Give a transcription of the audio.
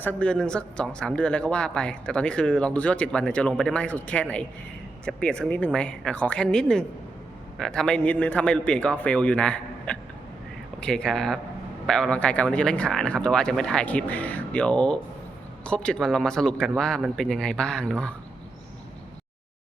สักเดือนหนึ่งสัก2-3 เดือนแล้วก็ว่าไป แต่ตอนนี้คือลองดูซิว่า 7 วันเนี่ยจะลงไปได้มากที่สุดแค่ไหน จะเปลี่ยนสักนิดหนึ่งไหมอ่ะขอแค่นิดนึง อ่ะถ้าไม่นิดนึงถ้าไม่เปลี่ยนก็ fail อยู่นะ โอเคครับ ไปออกกำลังกายกันวันนี้จะเล่นขานะครับ แต่ว่าอาจจะไม่ถ่ายคลิป เดี๋ยว ครบ 7 วันเรามาสรุปกันว่ามันเป็นยังไงบ้างเนาะ